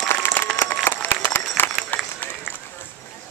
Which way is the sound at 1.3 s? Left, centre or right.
Left.